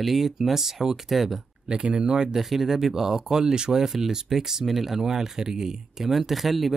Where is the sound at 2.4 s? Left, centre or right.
Centre.